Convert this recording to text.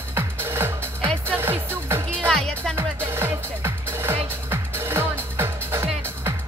10 פיסוק סגירה, יצאנו לדרך. 10, 9, 8, 7.